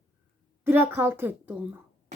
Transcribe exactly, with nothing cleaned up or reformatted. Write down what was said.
Direkt halt etti onu.